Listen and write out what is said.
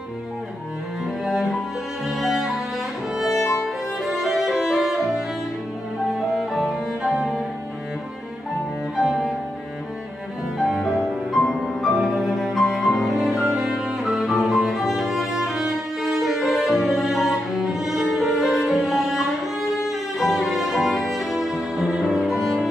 (no speech)